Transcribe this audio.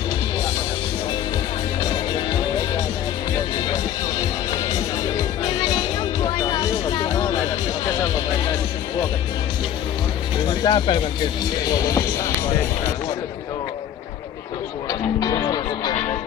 Tämän päivän keskustelu.